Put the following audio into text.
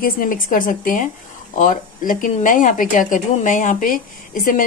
इसमें मिक्स कर सकते हैं। और लेकिन मैं यहाँ पे क्या कर रही हूँ, मैं यहाँ पे इसे मैं